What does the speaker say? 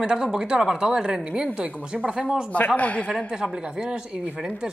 Comentarte un poquito el apartado del rendimiento y como siempre hacemos, bajamos diferentes aplicaciones y diferentes